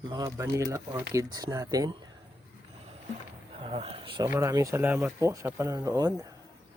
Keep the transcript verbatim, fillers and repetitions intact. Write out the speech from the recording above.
Mga vanilla orchids natin. Uh, so maraming salamat po sa panonood.